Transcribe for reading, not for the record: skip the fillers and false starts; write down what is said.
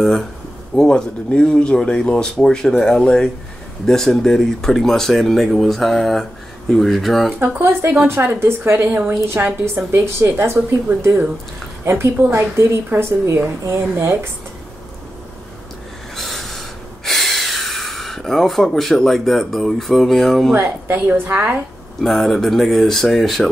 What was it, the news or they little sports shit in LA? Dissing Diddy, pretty much saying the nigga was high, he was drunk. Of course they gonna try to discredit him when he trying to do some big shit. That's what people do. And people like Diddy persevere. And next. I don't fuck with shit like that though. You feel me? What? That he was high? Nah, that the nigga is saying shit.